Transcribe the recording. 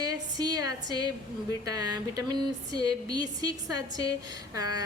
C আছে, vitamin C, B6 আছে।